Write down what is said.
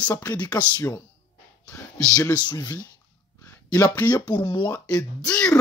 Sa prédication. Je l'ai suivi. Il a prié pour moi et.